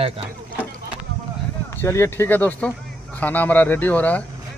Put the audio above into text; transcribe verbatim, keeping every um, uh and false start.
चलिए ठीक है दोस्तों, खाना हमारा रेडी हो रहा है।